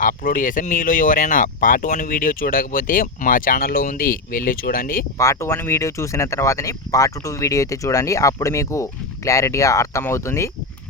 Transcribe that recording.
Upload చేసాం. మీలో ఎవరైనా పార్ట్ 1 వీడియో చూడకపోతే మా ఛానల్లో ఉంది, వెళ్ళి చూడండి. పార్ట్ 1 వీడియో చూసిన తర్వాతనే పార్ట్ 2 వీడియో అయితే చూడండి, అప్పుడు మీకు క్లారిటీగా అర్థమవుతుంది.